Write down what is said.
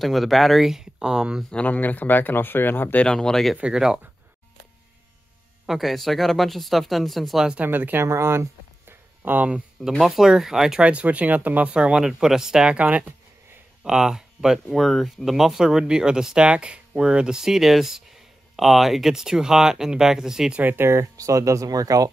With a battery, and I'm going to come back and I'll show you an update on what I get figured out. Okay, so I got a bunch of stuff done since last time with the camera on. The muffler, I tried switching out the muffler. I wanted to put a stack on it, but where the muffler would be, or the stack, where the seat is, it gets too hot in the back of the seats right there, so it doesn't work out.